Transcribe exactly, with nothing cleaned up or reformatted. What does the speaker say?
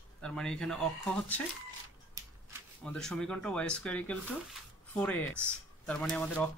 তার মানে এখানে অক্ষ হচ্ছে আমাদের সমীকরণটা y square equal to four a x, তার মানে আমাদের অক্ষ।